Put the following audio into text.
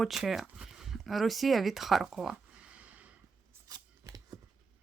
Хоче Росія від Харкова?